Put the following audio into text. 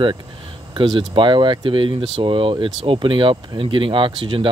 Trick, because it's bioactivating the soil, it's opening up and getting oxygen down.